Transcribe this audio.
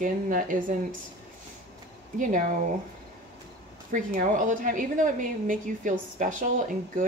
Skin that isn't, you know, freaking out all the time, even though it may make you feel special and good.